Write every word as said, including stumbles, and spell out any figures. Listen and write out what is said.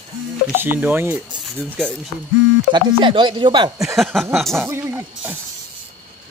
Mesin dua ringgit. Zoom sikit mesin. Satu set dua ringgit tujuh bang.